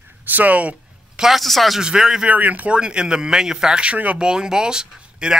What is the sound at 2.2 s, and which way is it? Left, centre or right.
Speech, right.